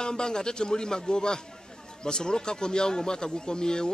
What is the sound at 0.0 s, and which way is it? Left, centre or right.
Speech, left.